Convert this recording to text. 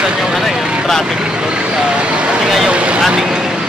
Yung traffic doon kasi nga yung ating